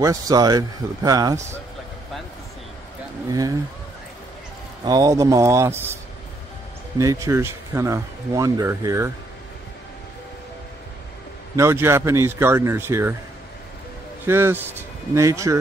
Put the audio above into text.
West side of the pass. Looks like a fantasy. Yeah. All the moss. Nature's kind of wonder here. No Japanese gardeners here. Just nature.